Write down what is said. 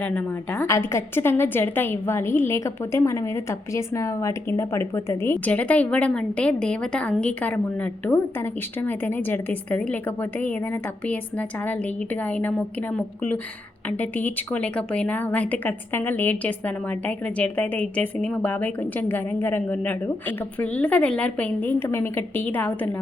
అన్నమాట. అది ఖచ్చితంగా జడత ఇవ్వాలి, లేకపోతే మనం ఏదో తప్పు చేసిన వాటి కింద పడిపోతుంది. జడత ఇవ్వడం అంటే దేవత అంగీకారం ఉన్నట్టు. తనకి ఇష్టమైతేనే జడత ఇస్తుంది, లేకపోతే ఏదైనా తప్పు చేసినా చాలా లేట్గా అయినా మొక్కిన మొక్కులు అంటే తీర్చుకోలేకపోయినా అవైతే ఖచ్చితంగా లేట్ చేస్తుంది అనమాట. ఇక్కడ జడత అయితే ఇచ్చేసింది. మా బాబాయ్ కొంచెం గరం గరంగా ఉన్నాడు. ఇంకా ఫుల్గా తెల్లారిపోయింది. ఇంకా మేము ఇక్కడ టీ తాగుతున్నాము.